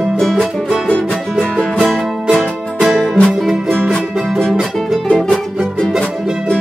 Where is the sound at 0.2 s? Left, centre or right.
Centre.